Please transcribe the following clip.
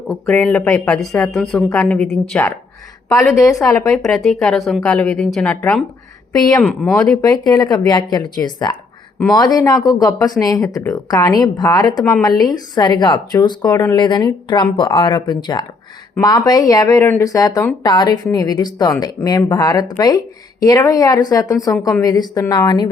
ఉక్రెయిన్లపై 10% సుంకాన్ని విధించారు. పలు దేశాలపై ప్రతీకార సుంకాలు విధించిన ట్రంప్ పీఎం మోదీపై కీలక వ్యాఖ్యలు చేశారు. మోదీ నాకు గొప్ప స్నేహితుడు, కానీ భారత్ మమ్మల్ని సరిగా చూసుకోవడం లేదని ట్రంప్ ఆరోపించారు. మాపై 52% టారిఫ్ని విధిస్తోంది. మేం భారత్పై 26% సుంకం విధిస్తున్నామని.